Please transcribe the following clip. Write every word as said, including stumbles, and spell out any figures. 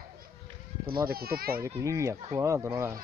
Tụi nó thì cũng tốt bỏ thì cũng nhẹ khóa tụi nó là.